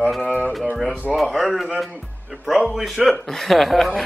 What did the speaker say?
That revs a lot harder than it probably should.